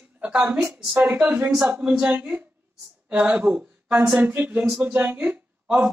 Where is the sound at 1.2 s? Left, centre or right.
Right.